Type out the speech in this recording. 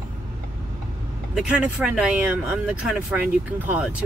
The kind of friend I am, I'm the kind of friend you can call at 2